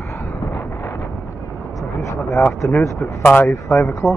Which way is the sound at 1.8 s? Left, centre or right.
Left.